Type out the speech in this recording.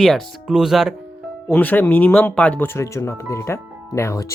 Years closure অনুসারে minimum 5 বছরের জন্য আপনাদের এটা নেওয়া হচ্ছে।